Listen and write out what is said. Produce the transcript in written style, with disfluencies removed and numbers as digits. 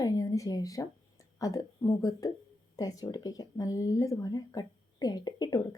കഴിഞ്ഞതിന് ശേഷം അത് മുഖത്ത് തേച്ച് പിടിപ്പിക്കുക. നല്ലതുപോലെ കട്ടിയായിട്ട് ഇട്ട് കൊടുക്കുക.